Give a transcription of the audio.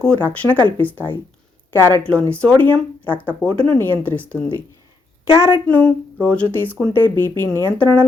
రక్షణ కల్పిస్తాయి. క్యారెట్లోని సోడియం రక్తపోటును నియంత్రిస్తుంది. క్యారెట్ను రోజు తీసుకుంటే బీపీ నియంత్రణ.